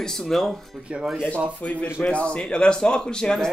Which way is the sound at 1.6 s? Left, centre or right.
Left.